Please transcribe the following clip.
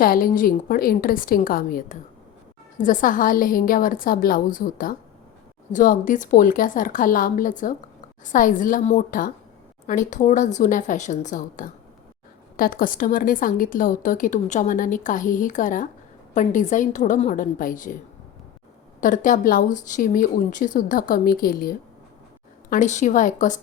Challenging पण interesting काम येतं. जसा हा लेहंग्यावरचा ब्लाऊज होता, जो अगदीच पोलक्यासारखा लांबलचक, साईजला मोठा आणि थोडा जुन्या फॅशनचा होता. त्यात कस्टमरने सांगितलं होतं की तुमच्या मनाने काहीही करा, पण डिझाईन थोडं मॉडर्न पाहिजे. तर त्या ब्लाऊजची मी उंचीसुद्धा कमी केली आहे आणि शिवाय.